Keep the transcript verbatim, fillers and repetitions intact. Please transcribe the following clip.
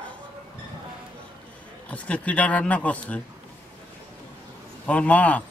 আজকে কিটা রান্না করছে? ওর মা।